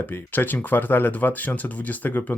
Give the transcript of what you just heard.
W trzecim kwartale 2025